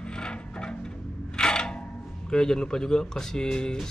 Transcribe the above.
Oke, jangan lupa juga kasih.